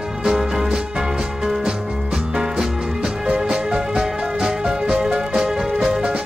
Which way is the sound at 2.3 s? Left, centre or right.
Centre.